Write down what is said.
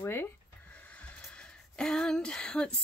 Away. And let's